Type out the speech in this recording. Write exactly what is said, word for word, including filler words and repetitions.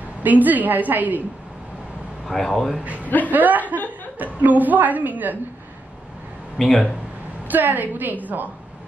林志玲还是蔡依林？还好哎。鲁夫还是鸣人？鸣人。最爱的一部电影是什么？